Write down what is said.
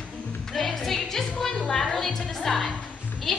Okay, so you're just going laterally to the side. If